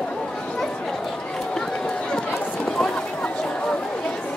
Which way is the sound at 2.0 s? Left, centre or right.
Centre.